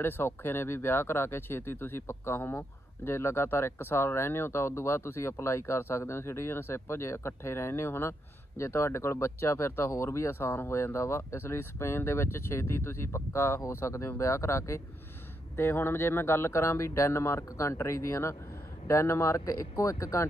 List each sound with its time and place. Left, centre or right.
0.0 s speech: left